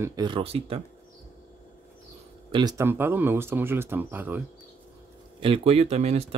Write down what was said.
Es rosita. El estampado, me gusta mucho el estampado, ¿eh? El cuello también está.